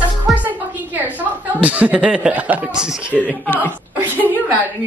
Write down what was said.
Of course I fucking care. Stop filming. I'm just kidding. Oh. Can you imagine?